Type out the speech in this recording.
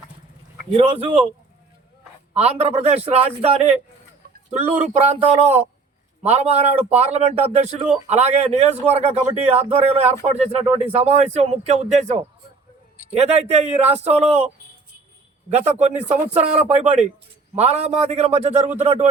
ఈరోజు ఆంధ్రప్రదేశ్ రాజధాని తుళ్ళూరు ప్రాంతంలో మాలమహానాడు పార్లమెంట్ అధ్యక్షులు అలాగే నియోజకవర్గ కమిటీ ఆధ్వర్యంలో ఏర్పాటు చేసినటువంటి సమావేశం ముఖ్య ఉద్దేశం ఏదైతే ఈ రాష్ట్రంలో గత కొన్ని సంవత్సరాల పైబడి మాలామాదిగల మధ్య జరుగుతున్నటువంటి